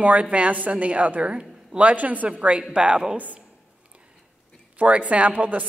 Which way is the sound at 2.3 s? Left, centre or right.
Right.